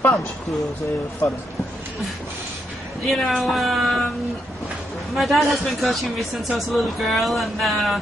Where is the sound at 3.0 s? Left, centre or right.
Centre.